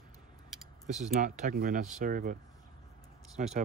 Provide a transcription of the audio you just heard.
This is not technically necessary, but it's nice to have.